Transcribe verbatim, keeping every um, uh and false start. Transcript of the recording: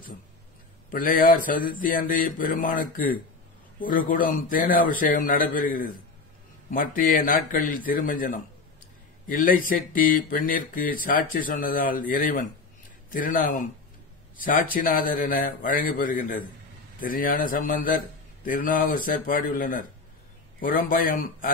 பிள்ளையார் சதுர்த்தி அன்று இப்பெருமானுக்கு ஒரு குடம் தேனாபிஷேகம் நடைபெறுகிறது. மற்றைய நாட்களில் திருமஞ்சனம். இல்லை செட்டி பெண்ணிற்கு சாட்சி சொன்னதால் இறைவன் திருநாமம் சாட்சிநாதர் என வழங்கப்பெறுகின்றது. திருஞான சம்பந்தர், திருநாவுக்கரசர் பாடியுள்ளனர். புறம்பயம்.